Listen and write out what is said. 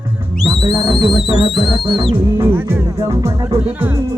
ಮಂಗಳರ ದಿವಸ ಬರತೈತಿ ದುರ್ಗಮ್ಮನ ಗುಡಿಗೆ.